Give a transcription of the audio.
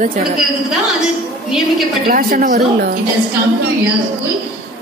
கொடுக்கறதுக்கு தான் அது நியமிக்கப்பட்டிருக்கு. Flash ஆனா வரும்ல. It has come to your school.